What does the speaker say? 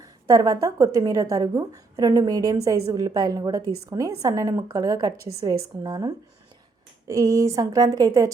తర్వాత కొత్తిమీర తరుగు, 2 మీడియం సైజు ఉల్లిపాయలను కూడా తీసుకుని సన్నని ముక్కలుగా కట్ చేసి వేసుకున్నాను. ఈ సంక్రాంతికి అయితే.